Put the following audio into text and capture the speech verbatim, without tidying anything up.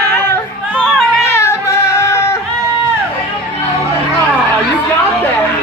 Forever! Oh, you got that!